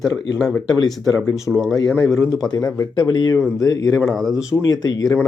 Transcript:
இல்லைனா வெட்டவெளி சித்தர் அப்படின்னு சொல்லுவாங்க. ஏன்னா இவர் வந்து பார்த்தீங்கன்னா வெட்டவெளியே வந்து இறைவனா, அதாவது சூனியத்தை இறைவனா.